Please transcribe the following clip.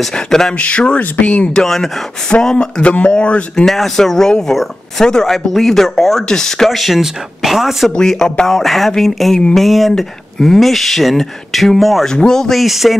That I'm sure is being done from the Mars NASA rover. Further, I believe there are discussions possibly about having a manned mission to Mars. Will they send